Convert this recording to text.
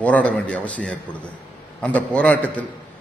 போராட வேண்டிய அவசியம் ஏற்படுது. அந்த போராட்டத்தில்